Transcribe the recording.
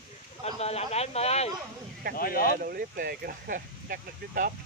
Anh mời làm lại anh mời ơi. Cắt video clip về cắt được TikTok.